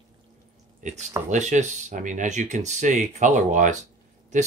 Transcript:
It's delicious. I mean, as you can see, color-wise, this